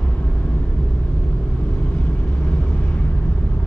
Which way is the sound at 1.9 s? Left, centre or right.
Left.